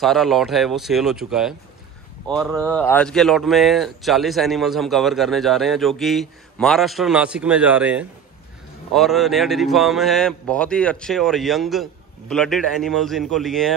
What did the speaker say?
सारा लॉट है वो सेल हो चुका है और आज के लॉट में 40 एनिमल्स हम कवर करने जा रहे हैं जो कि महाराष्ट्र नासिक में जा रहे हैं। और नया डेयरी फार्म है, बहुत ही अच्छे और young blooded animals इनको लिए हैं।